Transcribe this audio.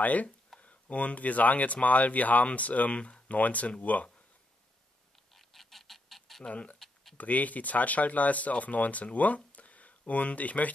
Und wir sagen jetzt mal, wir haben es 19 Uhr. Dann drehe ich die Zeitschaltleiste auf 19 Uhr und ich möchte